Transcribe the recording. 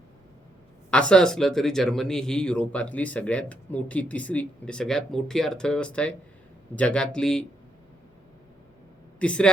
असं असलं तरी जर्मनी ही युरोपातली सगळ्यात मोठी तिसरी, म्हणजे सगळ्यात मोठी अर्थव्यवस्था आहे, जगातली तिसऱ्या.